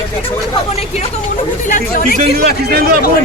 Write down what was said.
তৃণমূল ভবনে কিরকম অনুভূতি লাগছে?